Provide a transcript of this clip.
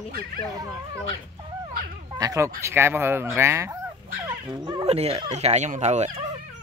នេះឃ្លោកមកឃ្លោក អាឃ្លោកឆ្កែរបស់រ៉ាអូនេះឆ្កែខ្ញុំមិនត្រូវ។